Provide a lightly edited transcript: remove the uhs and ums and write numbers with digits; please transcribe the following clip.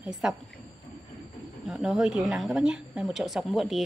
Đấy, sọc. Nó hơi thiếu nắng các bác nhé. Đây, một chậu sọc muộn thì.